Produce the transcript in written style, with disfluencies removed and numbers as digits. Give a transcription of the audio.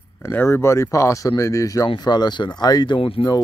And everybody passing me, these young fellas, and I don't know.